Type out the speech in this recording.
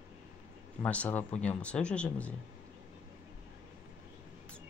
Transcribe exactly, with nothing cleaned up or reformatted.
Mana sabab bo'lgan bo'lsa ushlashimizga.